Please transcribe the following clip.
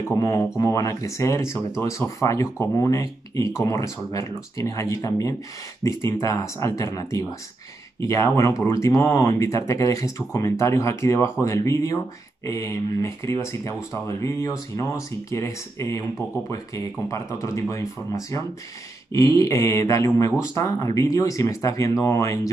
Cómo van a crecer y sobre todo esos fallos comunes y cómo resolverlos. Tienes allí también distintas alternativas. Y ya, bueno, por último, invitarte a que dejes tus comentarios aquí debajo del vídeo. Me escribas si te ha gustado el vídeo, si no, si quieres un poco pues que comparta otro tipo de información. Y dale un me gusta al vídeo y si me estás viendo en